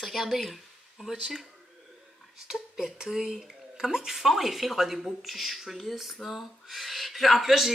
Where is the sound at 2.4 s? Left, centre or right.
Centre.